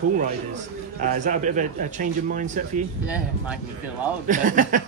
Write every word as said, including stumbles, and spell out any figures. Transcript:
Cool Riders. Uh, is that a bit of a, a change of mindset for you? Yeah, make me feel old. But